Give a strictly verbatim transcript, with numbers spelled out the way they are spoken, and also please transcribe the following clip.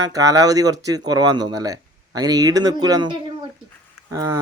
കാലാവധി കുറച്ച് കുറവാന്ന് തോന്നുന്നല്ലേ? അങ്ങനെ ഈട് നിൽക്കൂലെന്ന്. വീട്ടെല്ലാം പൊട്ടി. ആ.